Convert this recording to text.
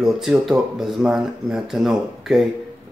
להוציא אותו בזמן מהתנור, אוקיי?